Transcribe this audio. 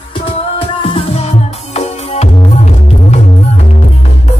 Ora ngerti.